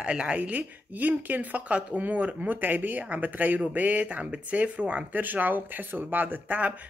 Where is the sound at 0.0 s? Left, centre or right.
Right.